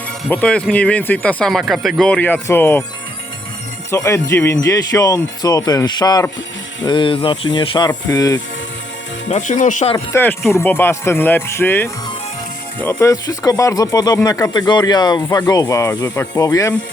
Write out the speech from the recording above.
Bo to jest mniej więcej ta sama kategoria co ED90, co ten Sharp, znaczy nie Sharp, znaczy no Sharp też Turbo Bass ten lepszy. No to jest wszystko bardzo podobna kategoria wagowa, że tak powiem.